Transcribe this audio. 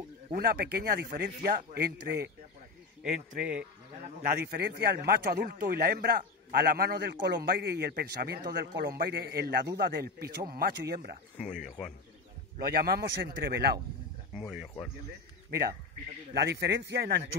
Una pequeña diferencia entre la diferencia del macho adulto y la hembra a la mano del colombaire y el pensamiento del colombaire en la duda del pichón macho y hembra. Muy bien, Juan. Lo llamamos entrevelado. Muy bien, Juan. Mira, la diferencia en anchura.